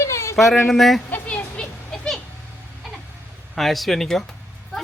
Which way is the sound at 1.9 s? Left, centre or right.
Centre.